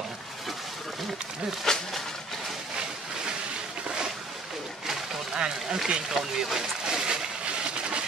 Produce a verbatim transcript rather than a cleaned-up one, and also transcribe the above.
កូនអញអញទាញកូនវាវិញ។